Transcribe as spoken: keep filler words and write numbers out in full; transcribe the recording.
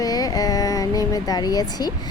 নেমে দাঁড়িয়েছি।